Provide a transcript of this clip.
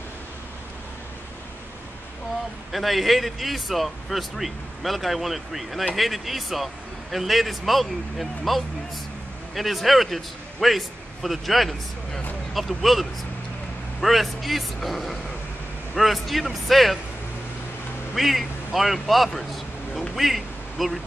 And I hated Esau, verse 3, Malachi 1 and 3. And I hated Esau and laid his mountain and mountains and his heritage waste for the dragons of the wilderness. Whereas Edom saith, we are impoverished, but we will